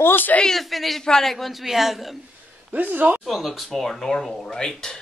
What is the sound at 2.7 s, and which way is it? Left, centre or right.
Speech, right.